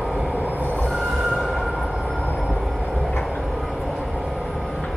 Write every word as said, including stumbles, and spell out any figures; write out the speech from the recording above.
(no speech)